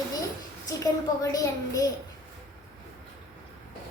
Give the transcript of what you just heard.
ఇది చికెన్ పకోడీ అండి.